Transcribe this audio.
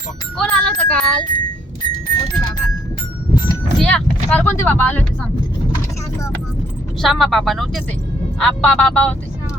कोण आलं होतं काल? सिया, काल कोणते बाबा आले होते सांग. श्यामा बाबा नव्हते ते, आप्पा बाबा होते.